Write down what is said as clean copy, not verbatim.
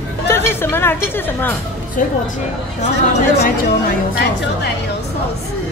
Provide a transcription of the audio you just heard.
这是什么啦？这是什么？水果鸡，然后搭配白酒奶油寿司。白酒奶油寿司。